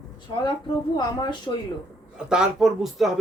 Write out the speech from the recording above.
সদাপ্রভু আমার শৈল। তারপর বুঝতে হবে।